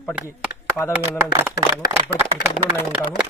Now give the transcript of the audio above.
ఎప్పటికీ పాదాభివందనం చేసుకుంటాను, ఎప్పటికీ కృతజ్ఞుడై ఉంటాను.